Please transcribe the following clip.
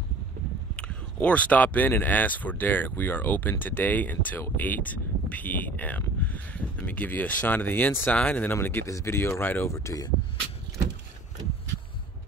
Or stop in and ask for Derek. We are open today until 8 p.m. Let me give you a shot of the inside, and then I'm going to get this video right over to you.